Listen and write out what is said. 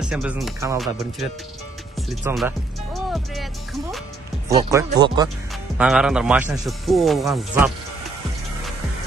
Сен біздің каналда бірінші рет с лицом, да? О, привет. Кім бұл? Влог қой, влог қой. Мына қараңдар, машина іші толған зат.